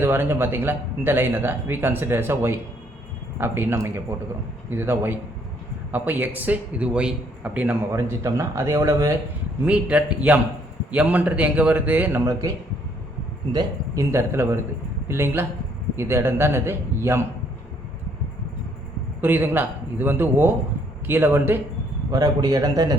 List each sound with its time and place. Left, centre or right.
0.0 s a man's voice: right
7.9 s a man's voice: right
9.6 s a man's voice: centre
12.2 s a man's voice: right
14.0 s a man's voice: right
19.2 s speech: right
22.1 s a man's voice: right